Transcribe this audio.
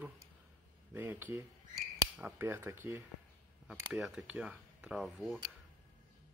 Vem aqui, aperta aqui, aperta aqui, ó, travou.